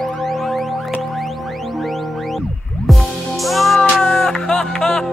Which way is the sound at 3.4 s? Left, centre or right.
Centre.